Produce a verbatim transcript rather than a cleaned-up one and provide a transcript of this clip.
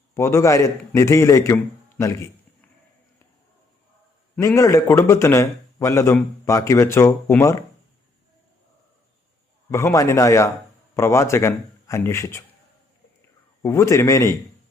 പൊതുകാര്യ നിധിയിലേക്കും നൽകി. നിങ്ങളുടെ കുടുംബത്തിന് വല്ലതും ബാക്കി വെച്ചോ ഉമർ? ബഹുമാന്യനായ പ്രവാചകൻ അന്വേഷിച്ചു. ഉവ്വു തിരുമേനി.